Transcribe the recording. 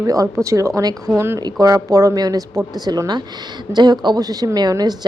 অল্প ছিল, অনেকক্ষণ করার পরও মেয়োনিজ পড়তেছিল না। যাই হোক, অবশেষে মেয়োনিজ।